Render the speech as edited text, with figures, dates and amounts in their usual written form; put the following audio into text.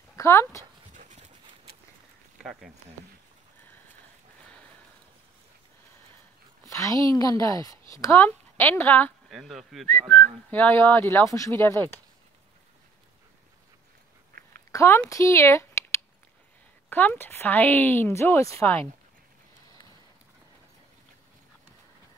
Kommt. Kacke. Fein, Gandalf. Komm, Endra. Endra führt sie alle an. Ja, ja, die laufen schon wieder weg. Kommt hier. Kommt. Fein, so ist fein.